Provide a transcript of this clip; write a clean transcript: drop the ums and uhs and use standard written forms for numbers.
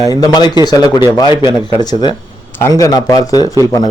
இந்த மலைக்கு செல்லக்கூடிய வாய்ப்பு எனக்கு கிடைச்சிது. அங்கே நான் பார்த்து ஃபீல் பண்ண.